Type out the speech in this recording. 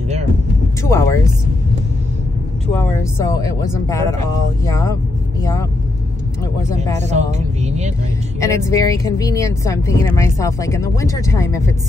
There. 2 hours. 2 hours. So it wasn't bad at all. Yeah. Yeah. It wasn't bad at all. So convenient right here. And it's very convenient. So I'm thinking to myself, like in the wintertime, if it's